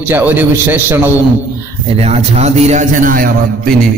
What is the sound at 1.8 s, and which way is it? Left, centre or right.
A man's voice, right.